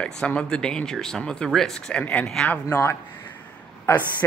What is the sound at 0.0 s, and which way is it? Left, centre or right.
Speech, centre.